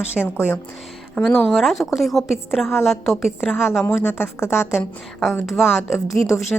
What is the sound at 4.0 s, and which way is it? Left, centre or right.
Speech, left.